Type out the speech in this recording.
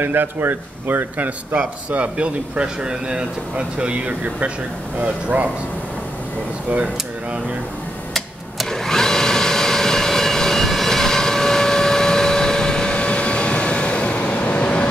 And that's where it kind of stops building pressure, and then until your pressure drops. So let's go ahead and turn it on here.